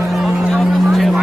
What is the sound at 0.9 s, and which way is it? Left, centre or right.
Vehicle, centre.